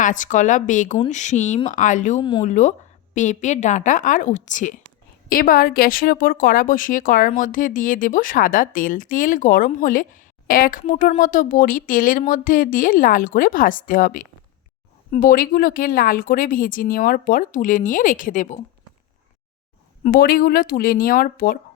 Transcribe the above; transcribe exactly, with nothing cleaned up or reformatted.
কাঁচকলা, বেগুন, শিম, আলু, মূলো, পেঁপে, ডাঁটা আর উচ্ছে। এবার গ্যাসের ওপর কড়া বসিয়ে কড়ার মধ্যে দিয়ে দেব সাদা তেল। তেল গরম হলে এক মুঠোর মতো বড়ি তেলের মধ্যে দিয়ে লাল করে ভাজতে হবে। বড়িগুলোকে লাল করে ভেজে নেওয়ার পর তুলে নিয়ে রেখে দেব। বড়িগুলো তুলে নেওয়ার পর।